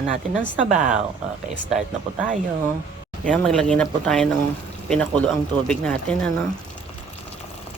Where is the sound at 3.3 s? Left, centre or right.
Centre.